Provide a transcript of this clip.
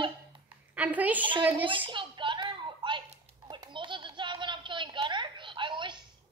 I'm pretty sure this. I always kill Gunner. Most of the time when I'm killing Gunner, I always.